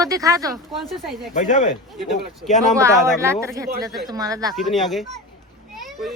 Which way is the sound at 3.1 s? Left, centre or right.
Centre.